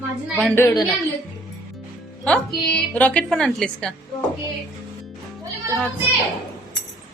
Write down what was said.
भांडू एवढं नका. हा, रॉकेट पण आणलीस का? तर आज.